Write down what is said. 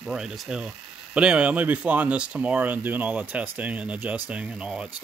Bright as hell. But anyway, I'm going to be flying this tomorrow and doing all the testing and adjusting and all that stuff.